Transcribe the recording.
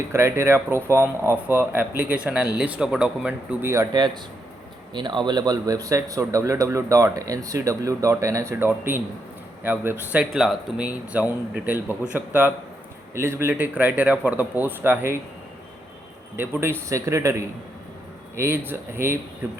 Criteria, proforma of application and list of a document to be attach in available website. So www.ncw.nic.in या वेबसाईटला तुम्ही जाऊन detail बघू शकतात. Eligibility criteria for the post आहे deputy secretary, age हे 50.